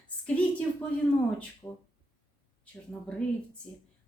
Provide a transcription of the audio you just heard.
З квітів по віночку. Чорнобривці.